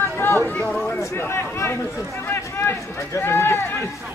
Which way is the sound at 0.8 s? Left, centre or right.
Left.